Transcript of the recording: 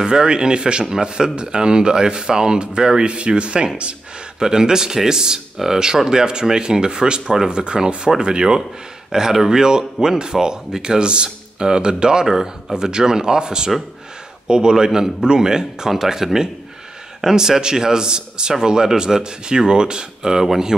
A very inefficient method, and I found very few things. But in this case, shortly after making the first part of the Colonel Ford video, I had a real windfall because the daughter of a German officer, Oberleutnant Blume, contacted me and said she has several letters that he wrote when he